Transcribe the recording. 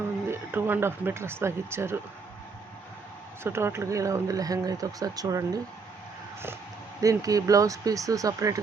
ఉంది. 2.5 మీటర్స్ దాకా ఇచ్చారు. సో టోటల్గా ఇలా ఉంది లెహంగా అయితే, ఒకసారి చూడండి. దీనికి blouse piece separate.